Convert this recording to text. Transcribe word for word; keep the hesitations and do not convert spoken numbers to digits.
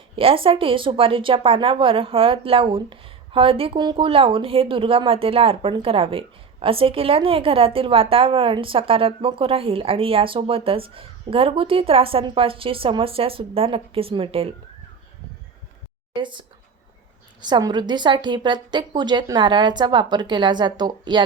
यासाठी सुपारीच्या पानावर हळद लावून, हळदी कुंकू लावून हे दुर्गा मातेला अर्पण करावे. असे केल्याने घरातील वातावरण सकारात्मक राहील आणि यासोबतच घरगुती त्रासांपासची समस्यासुद्धा नक्कीच मिटेल. समृद्धीसाठी प्रत्येक पूजेत नारळाचा वापर केला जातो. या.